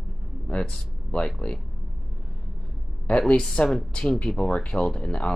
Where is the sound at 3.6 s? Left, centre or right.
Left.